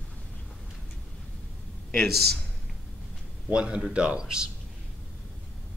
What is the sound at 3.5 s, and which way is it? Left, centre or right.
A man's voice, centre.